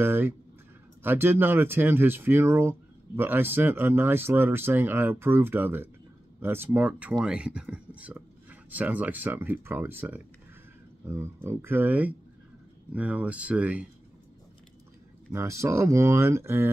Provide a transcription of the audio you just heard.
I did not attend his funeral, but I sent a nice letter saying I approved of it. That's Mark Twain. So, sounds like something he'd probably say. Okay. Now let's see. Now I saw one, and